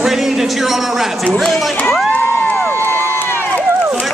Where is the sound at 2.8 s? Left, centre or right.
Left.